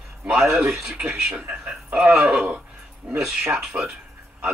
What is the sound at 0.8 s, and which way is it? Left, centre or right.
Speech, centre.